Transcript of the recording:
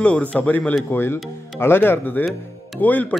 ஒரு சபரிமலை கோயில் அழகாக இருந்தது. கோயில்.